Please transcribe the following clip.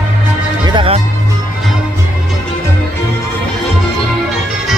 Kita ka?